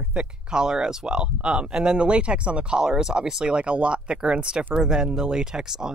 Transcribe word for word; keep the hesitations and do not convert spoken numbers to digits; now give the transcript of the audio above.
Thick collar as well. Um, and then the latex on the collar is obviously like a lot thicker and stiffer than the latex on